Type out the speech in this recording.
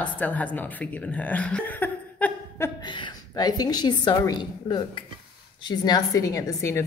Still has not forgiven her. But I think she's sorry. Look, she's now sitting at the scene of